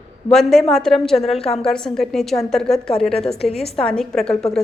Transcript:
Vande Mataram general कामगार संघटनेच्या अंतर्गत कार्यरत असलेली स्थानिक प्रकल्पग्रस्त.